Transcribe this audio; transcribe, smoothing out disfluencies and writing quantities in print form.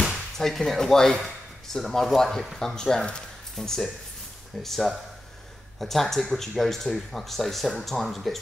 taking it away so that my right hip comes round and sit. It's a tactic which he goes to, like I say, several times and gets